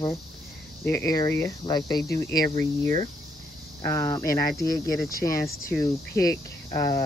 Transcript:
Their area like they do every year. And I did get a chance to pick.